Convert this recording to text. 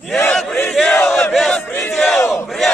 Нет предела беспределу!